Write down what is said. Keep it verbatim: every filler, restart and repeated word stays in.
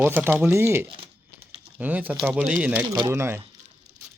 สตรอเบอรี่ เฮ้ยสตรอเบอรี่ไหนขอดูหน่อย